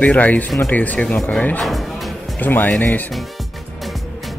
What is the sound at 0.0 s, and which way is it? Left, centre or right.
Speech, left.